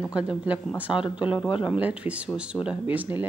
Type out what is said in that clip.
نقدم لكم أسعار الدولار والعملات في السوق السوداء بإذن الله.